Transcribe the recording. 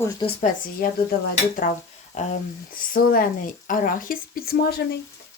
Також до спецій я додала до трав солений арахіс підсмажений.